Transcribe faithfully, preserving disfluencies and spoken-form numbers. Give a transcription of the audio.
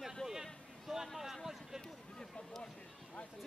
Acolo. Toma și jucătorii.